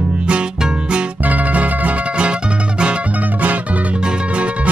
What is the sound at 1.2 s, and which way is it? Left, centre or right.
Music, right.